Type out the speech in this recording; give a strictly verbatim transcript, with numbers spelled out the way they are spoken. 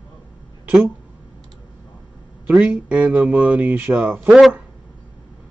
two, three, and the money shot four.